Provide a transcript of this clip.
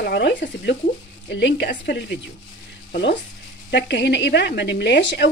العرايس، هسيب لكم ال link أسفل الفيديو. خلاص، تكه هنا إيه بقى، ما نملاش قوي.